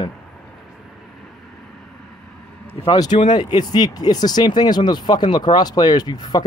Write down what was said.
If I was doing that, it's the same thing as when those fucking lacrosse players be fucking